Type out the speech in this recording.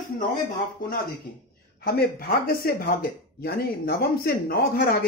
नौवें भाव को ना देखें, हमें भाग्य से भाग्य यानी नवम से 9 घर आगे।